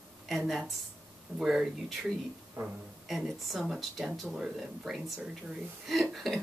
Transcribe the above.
And that's where you treat. And it's so much gentler than brain surgery.